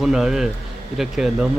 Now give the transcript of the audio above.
오늘 이렇게 너무.